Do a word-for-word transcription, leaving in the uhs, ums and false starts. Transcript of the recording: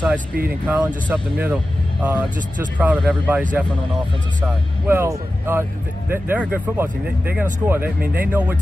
Side speed and Colin just up the middle. Uh, just, just proud of everybody's effort on the offensive side. Well, uh, th- they're a good football team. They, they're going to score. They, I mean, they know what.